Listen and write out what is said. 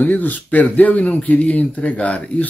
Unidos perdeu e não queria entregar. Isso.